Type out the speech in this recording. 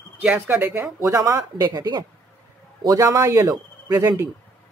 Chess का deck है, ओजामा deck है, ठीक है, ओजामा येलो प्रेजेंटिंग।